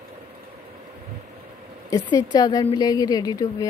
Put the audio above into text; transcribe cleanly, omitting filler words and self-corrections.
इससे चादर मिलेगी ready to where.